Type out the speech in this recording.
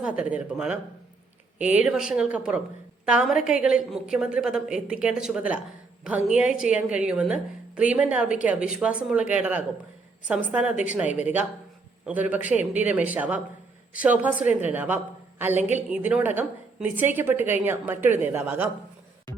തെരഞ്ഞെടുപ്പുമാണ്. 7 വർഷങ്ങൾക്കപ്പുറം താമരക്കൈകളിൽ മുഖ്യമന്ത്രി പദം എത്തിക്കേണ്ട ചുമതല ഭംഗിയായി ചെയ്യാൻ കഴിയുമെന്ന് ത്രീമൻ ആർമിക്ക് വിശ്വാസമുള്ള കേഡറാകും സംസ്ഥാന അധ്യക്ഷനായി വരിക. അതൊരു പക്ഷേ MD Ramesh ആവാം, ശോഭാ സുരേന്ദ്രനാവാം, അല്ലെങ്കിൽ ഇതിനോടകം നിശ്ചയിക്കപ്പെട്ടു കഴിഞ്ഞ മറ്റൊരു നേതാവാകാം.